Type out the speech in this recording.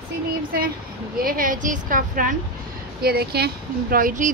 Sleeves हैं। ये है जी इसका फ्रंट, ये देखें एम्ब्रॉयडरी।